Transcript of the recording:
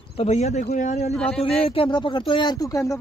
तो भैया देखो यार, ये वाली बात हो गई, कैमरा पकड़ तो यार, तू कैमरा।